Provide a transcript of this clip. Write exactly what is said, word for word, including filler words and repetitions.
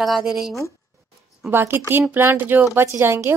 लगा दे रही हूँ। बाकी तीन प्लांट जो बच जाएंगे।